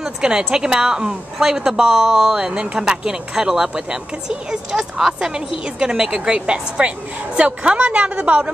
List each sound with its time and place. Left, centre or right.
0.0 s a woman's voice: centre
5.3 s a woman's voice: centre